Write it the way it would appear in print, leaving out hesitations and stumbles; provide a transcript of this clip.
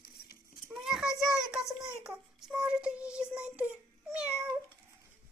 Моя хазяйка зникла. Зможете її знайти? Мяу.